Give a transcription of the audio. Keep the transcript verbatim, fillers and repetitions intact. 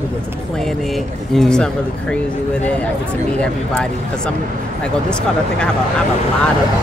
We get to plan it, do something really crazy with it. I get to meet everybody because I'm like on this card, I think I have a, I have a lot of.